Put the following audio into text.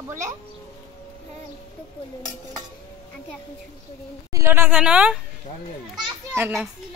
বলে হ্যাঁ তো বলুন আন্টি এখন শুরু করি। ছিল না জানো? না।